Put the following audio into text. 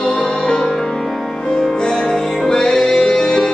Anyway.